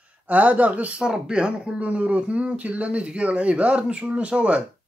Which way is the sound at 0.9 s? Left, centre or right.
Centre.